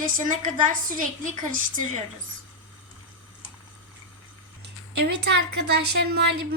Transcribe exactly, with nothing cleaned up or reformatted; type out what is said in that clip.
Birleşene kadar sürekli karıştırıyoruz. Evet arkadaşlar, muhallebi.